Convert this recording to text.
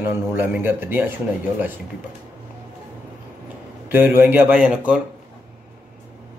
တော် နူလာမင်းက သတင်းအချို့နဲ့ ရောက်လာခြင်း ဖြစ်ပါတယ်။ Toi Rohingya báiyain ókkol,